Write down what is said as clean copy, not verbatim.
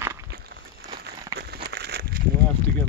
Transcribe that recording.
You'll have to get